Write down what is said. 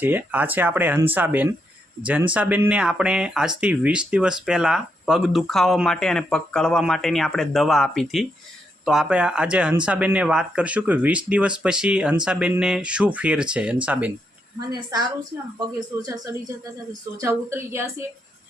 આ છે આપણે હંસાબેન. હંસાબેનને આપણે આજથી 20 દિવસ પહેલાં પગ દુખાવા માટે અને પગ કળવા માટેની આપણે દવા આપી હતી. તો આપણે આજે હંસાબેનને વાત કરશું કે 20 દિવસ પછી હંસાબેનને શું ફેર છે. હંસાબેન? મને સારું છે. આમ પગે સોજા સડી જતા હતા તો સોજા ઉતરી ગયા છે.